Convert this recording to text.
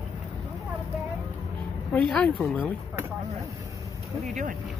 What are you hiding from, Lily? What are you doing?